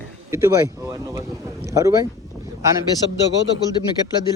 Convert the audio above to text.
જીતુભાઈ, સારું ભાઈ, આને બે શબ્દો કહો તો કુલદીપને કેટલા દી.